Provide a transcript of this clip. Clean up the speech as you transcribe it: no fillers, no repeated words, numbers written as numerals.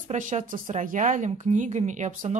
Прощаться с роялем, книгами и обстановкой.